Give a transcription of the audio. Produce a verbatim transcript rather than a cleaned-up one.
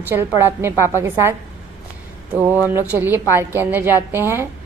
चल पड़ा अपने पापा के साथ। तो हम लोग चलिए पार्क के अंदर जाते हैं।